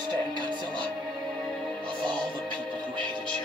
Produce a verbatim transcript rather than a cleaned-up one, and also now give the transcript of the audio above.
Stand, Godzilla. Of all the people who hated you.